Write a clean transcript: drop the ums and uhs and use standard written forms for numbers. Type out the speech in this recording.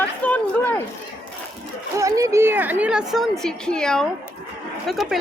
ส้นด้วย เอออันนี้ดีอ่ะ อันนี้ละส้นสีเขียว แล้วก็เป็น